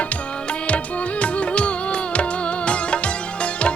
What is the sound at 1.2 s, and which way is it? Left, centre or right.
Music, left.